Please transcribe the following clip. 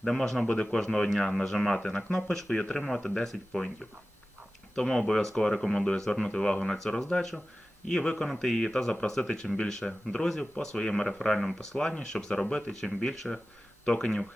Де можна буде кожного дня нажимати на кнопочку і отримувати 10 поінтів. Тому обов'язково рекомендую звернути увагу на цю роздачу і виконати її та запросити чим більше друзів по своєму реферальному посиланню, щоб заробити чим більше токенів.